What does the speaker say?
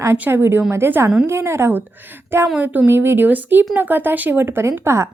आजच्या व्हिडिओमध्ये जाणून घेणार आहोत. त्यामुळे तुम्ही व्हिडिओ स्किप न करता शेवटपर्यंत पहा.